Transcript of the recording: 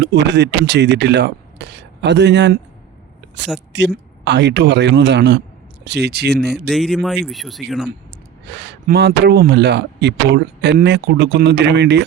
ഒരു തെറ്റും ചെയ്തിട്ടില്ല. അത് ഞാൻ സത്യം ആയിട്ട് പറയുന്നതാണ്. ചേച്ചി എന്നെ ധൈര്യമായി വിശ്വസിക്കണം. മാത്രവുമല്ല, ഇപ്പോൾ എന്നെ കൊടുക്കുന്നതിന് വേണ്ടി.